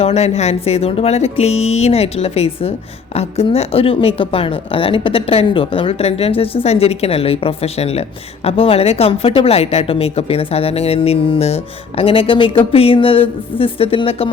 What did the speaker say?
Tone enhance ചെയ്തുകൊണ്ട് വളരെ clean ആയിട്ടുള്ള ഫേസ് ആക്കുന്ന ഒരു മേക്കപ്പാണ്. അതാണ് ഇപ്പോഴത്തെ ട്രെൻഡും. അപ്പോൾ നമ്മൾ ട്രെൻഡിനനുസരിച്ച് സഞ്ചരിക്കണമല്ലോ ഈ പ്രൊഫഷനിൽ. അപ്പോൾ വളരെ കംഫർട്ടബിൾ ആയിട്ടാട്ടോ മേക്കപ്പ് ചെയ്യുന്നത്. സാധാരണ ഇങ്ങനെ നിന്ന് അങ്ങനെയൊക്കെ മേക്കപ്പ് ചെയ്യുന്ന സിസ്റ്റത്തിൽ നിന്നൊക്കെ.